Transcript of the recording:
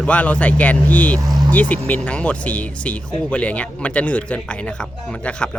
ว่าเราใส่แกนที่ 20 มิลทั้งหมด4คู่ไปเลยเงี้ยมันจะหนืดเกินไปนะครับ มันจะขับแล้ว